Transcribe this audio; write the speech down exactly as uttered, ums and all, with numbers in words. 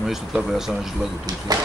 Isto tako, ja sam već gledao tu sliku.